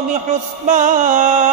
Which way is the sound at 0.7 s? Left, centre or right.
Right.